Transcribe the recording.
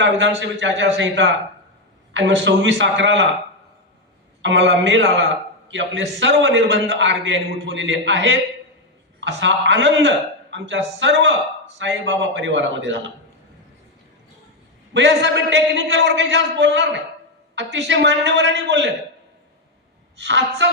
विधानसभेची आचारसंहिता आणि मग 26/11ला आम्हाला मेल आला की आपले सर्व निर्बंध आरबीआयने उठवलेले आहेत. असा आनंद आमच्या सर्व साईबाबा परिवारामध्ये झाला. भैया साहेब, मी टेक्निकल वर काही जास्त बोलणार नाही, अतिशय मान्यवरांनी बोलले. आजचा.